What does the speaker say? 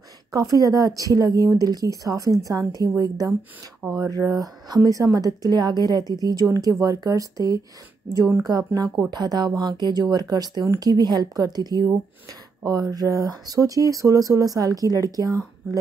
काफ़ी ज़्यादा अच्छी लगी वो, दिल की साफ़ इंसान थी वो एकदम, और हमेशा मदद के लिए आगे रहती थी। जो उनके वर्कर्स थे, जो उनका अपना कोठा था, वहाँ के जो वर्कर्स थे उनकी भी हेल्प करती थी वो। और सोचिए 16-16 साल की लड़कियाँ।